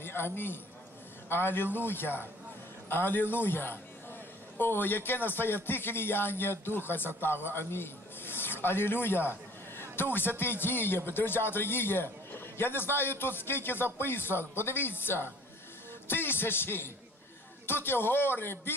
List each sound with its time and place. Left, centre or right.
0.0 s a man's voice: left